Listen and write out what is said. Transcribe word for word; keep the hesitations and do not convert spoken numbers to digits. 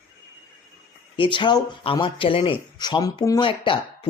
এছাড়াও আমার চ্যানেলে সম্পূর্ণ একটা।